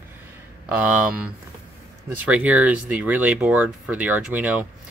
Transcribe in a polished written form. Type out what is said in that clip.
This right here is the relay board for the Arduino.